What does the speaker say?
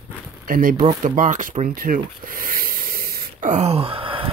And they broke the box spring too. Oh.